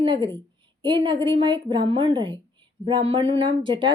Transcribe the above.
નગરી. એ નગરીમાં એક બ્રાહ્મણ રહે. બ્રાહ્મણનું નામ જટા.